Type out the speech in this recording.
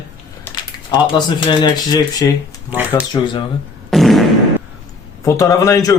Atlas'ın finaline yakışacak bir şey. Markası çok güzel bakın. Fotoğrafına en çok